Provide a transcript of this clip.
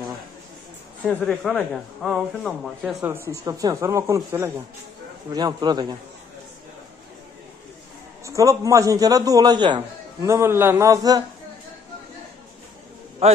Sensor ekran ekan. Ha, shundanmi? Sensor ishlab sensor ma knopkalar ekan. Bir yonib turadi ekan. Chiqilib mashinkalar to'la ekan. Nomerlarni hozir.